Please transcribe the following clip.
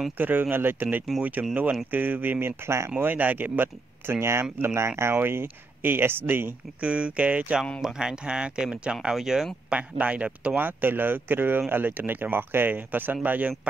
គ្រឿងអេឡិចត្រូនិកមួយចំនួនគឺវាមានផ្លាកមួយដែលគេបិទសញ្ញាតំណាងឲ្យ ESD គឺគេចង់បង្ហាញថាគេមិនចង់ឲ្យយើងប៉ះដៃដោយផ្ទាល់ទៅលើគ្រឿងអេឡិចត្រូនិករបស់គេ។ បើសិនបើយើង